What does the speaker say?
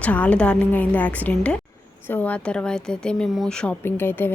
చాలా దారుణంగా అయింది యాక్సిడెంట్. సో ఆ తర్వాత అయితే మేము షాపింగ్కి అయితే.